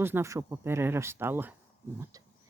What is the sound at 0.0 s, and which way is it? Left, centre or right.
Speech, centre.